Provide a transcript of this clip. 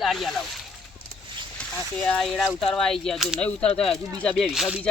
દાળિયા લાવો. આ કે આ એડા ઉતારવા આવી ગયા, જો નહીં ઉતારતા હોય હજુ બીજા 2 વીઘા બીજા.